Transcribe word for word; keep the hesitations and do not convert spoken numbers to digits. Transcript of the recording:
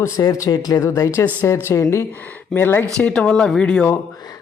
Share చేయట్లేదు. దయచేసి share చేయండి. మీరు లైక్ చేయటం వల్ల వీడియో.